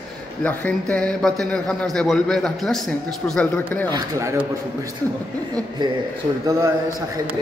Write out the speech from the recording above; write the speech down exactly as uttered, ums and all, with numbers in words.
¿La gente va a tener ganas de volver a clase después del recreo? Ah, claro, por supuesto. Eh, sobre todo a esa gente.